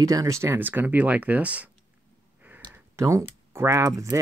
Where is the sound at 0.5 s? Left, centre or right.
Right.